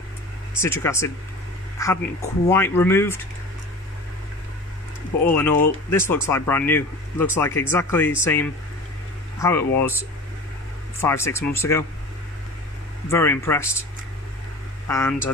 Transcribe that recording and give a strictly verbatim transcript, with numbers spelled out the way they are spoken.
Citric acid hadn't quite removed, but all in all, this looks like brand new. Looks like exactly the same how it was five, six months ago. Very impressed, and I